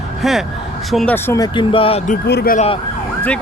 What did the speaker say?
হ্যাঁ, সন্ধ্যার সময় কিংবা দুপুরবেলা যে।